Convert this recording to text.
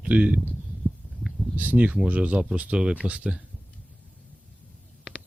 І сніг може запросто випасти.